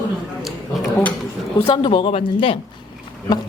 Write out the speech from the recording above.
보쌈도 먹어봤는데 막.